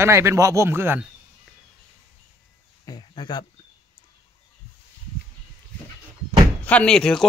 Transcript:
ข้างในเป็นเบาะพรมคือกัน นี่นะครับ คันนี้ถือก